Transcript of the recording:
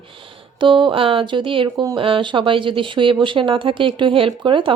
তো যদি এরকম সবাই যদি শুয়ে বসে না থাকে, একটু হেল্প করে।